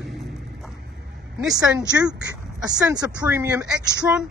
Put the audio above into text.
Nissan Juke, Acenta Premium Xtron.